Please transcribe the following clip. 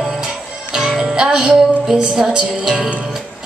And I hope it's not too late.